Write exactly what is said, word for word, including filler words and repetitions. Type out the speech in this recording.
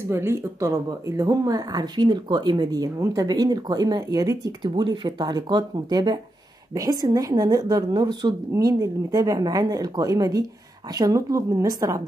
بالنسبة للطلبة اللي هم عارفين القائمة دي ومتابعين القائمة، يا ريت يكتبوا لي في التعليقات متابع، بحيث ان إحنا نقدر نرصد مين اللي متابع معانا القائمة دي، عشان نطلب من مستر عبد.